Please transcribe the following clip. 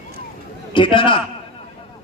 కిటనా.